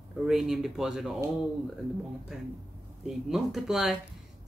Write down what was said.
Uranium deposit all in the bomb, and they multiply.